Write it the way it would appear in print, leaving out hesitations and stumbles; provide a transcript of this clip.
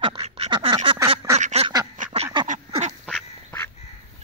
(no speech)